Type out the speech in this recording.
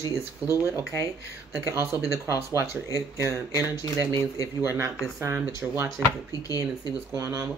Is fluid, okay? It can also be the cross watcher energy. That means if you are not this sign, but you're watching to peek in and see what's going on.